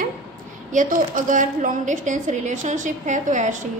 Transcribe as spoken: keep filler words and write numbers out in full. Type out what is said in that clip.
या तो अगर long distance relationship है तो ऐसी।